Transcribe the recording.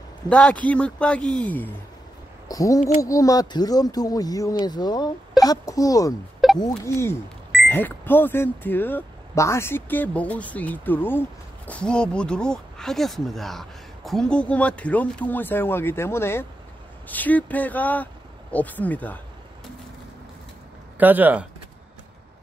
나 김흑박이. 군고구마 드럼통을 이용해서 팝콘, 고기 100% 맛있게 먹을 수 있도록 구워보도록 하겠습니다. 군고구마 드럼통을 사용하기 때문에 실패가 없습니다. 가자.